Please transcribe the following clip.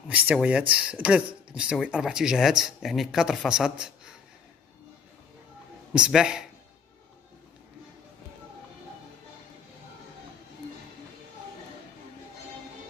مستويات، ثلاث مستويات، أربع اتجاهات، يعني quatre façades، مسبح.